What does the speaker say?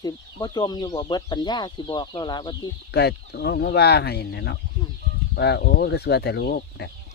สิบ่จมอยู่บ่เบิดปัญญาสิบอกแล้วล่ะว่าติ ก็มาว่าให้น่ะเนาะ นั่น ว่าโอ้ก็สัวแต่ลูกนะ